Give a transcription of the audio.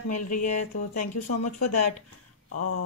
मिल रही है, तो thank you so much for that.